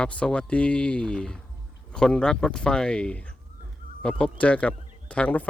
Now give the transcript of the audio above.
ครับสวัสดี คนรักรถไฟ มาพบเจอกับทางรถไฟ